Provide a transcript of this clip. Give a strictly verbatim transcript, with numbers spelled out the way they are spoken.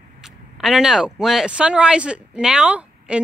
I don't know. When sunrise now in